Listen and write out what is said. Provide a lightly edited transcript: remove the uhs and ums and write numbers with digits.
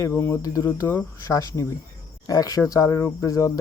এবং অতি দ্রুত শ্বাস নেবে। 104-এর উপরে জ্বর।